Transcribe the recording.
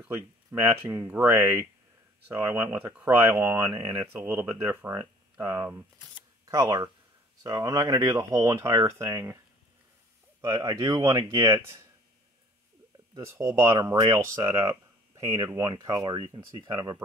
Matching gray, so I went with a Krylon, and it's a little bit different color. So I'm not going to do the whole entire thing, but I do want to get this whole bottom rail set up painted one color. You can see kind of a